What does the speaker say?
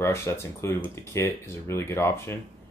Brush that's included with the kit is a really good option.